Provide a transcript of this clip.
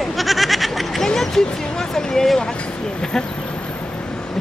Na nyɛ cheating ho asɛm na yɛyɛ wɔ ha sisiɛ.